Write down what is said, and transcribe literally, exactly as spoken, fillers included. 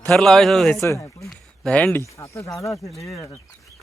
थर लावायचं ह्याचं दहीहंडी. आता झालं असेल हे.